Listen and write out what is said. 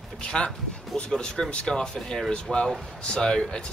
The cap, also got a scrim scarf in here as well, so it's a